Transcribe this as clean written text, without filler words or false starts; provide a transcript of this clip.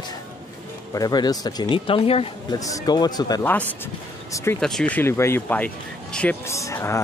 Whatever it is that you need down here. Let's go to the last street. That's usually where you buy chips.